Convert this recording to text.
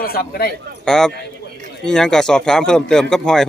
ทรศัพท์ก็ได้ ครับ มีหยังก็สอบถามเพิ่มเติมกับห้อย